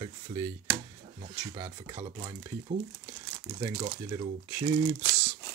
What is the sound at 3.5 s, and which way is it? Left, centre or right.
Speech, centre.